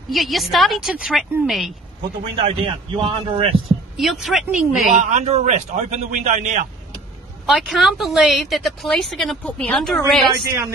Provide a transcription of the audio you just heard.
You're starting to threaten me. Put the window down. You are under arrest. You're threatening me. You are under arrest. Open the window now. I can't believe that the police are going to put me under arrest.